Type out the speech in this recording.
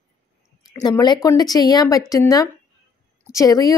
നമ്മളെക്കൊണ്ട് ചെയ്യാൻ പറ്റുന്ന ചെറിയ.